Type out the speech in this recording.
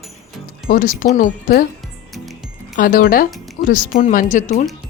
ஒரு ஸ்பூன் உப்பு, அதோட ஒரு ஸ்பூன் மஞ்சத்தூள்.